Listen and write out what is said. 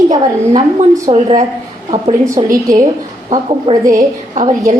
அவர் நம்மன்னு சொல்கிறார் அப்படின்னு சொல்லிட்டு பார்க்கும் பொழுது அவர்.